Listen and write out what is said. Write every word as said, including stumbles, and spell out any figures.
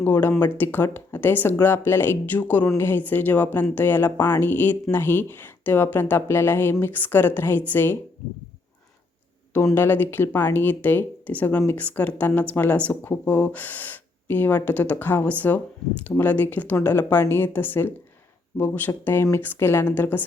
गोड, आंबट, तिखट. आता हे सगळं आपल्याला एकजीव करून घ्यायचं आहे. जेव्हापर्यंत याला पाणी येत नाही तेव्हापर्यंत आपल्याला हे मिक्स करत राहायचं आहे. तोंडाला देखील पाणी येतं आहे. ते सगळं मिक्स करतानाच मला असं खूप हे वाटत होतं खावंसं. तुम्हाला देखील तोंडाला पाणी येत असेल. बघू शकता हे मिक्स केल्यानंतर कसं.